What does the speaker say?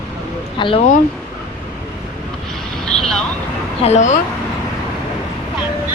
Hello. Hello. Hello.